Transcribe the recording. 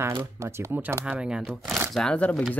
Luôn mà chỉ có 120.000 thôi, giá nó rất là bình dân.